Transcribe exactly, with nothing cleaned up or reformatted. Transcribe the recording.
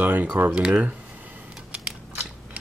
Design carved in there.